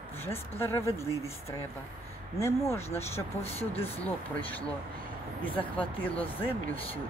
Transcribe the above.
Вже справедливість треба. Не можна, щоб повсюди зло пройшло і захватило землю всю.